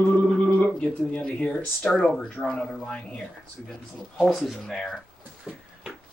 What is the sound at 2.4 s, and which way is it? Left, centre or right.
Speech, centre.